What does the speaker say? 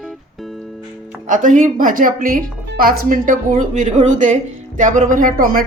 आता ही भाजी आपली 5 मिनटं गूळ विरघळू दे. त्याबरोबर हा टोमॅटो.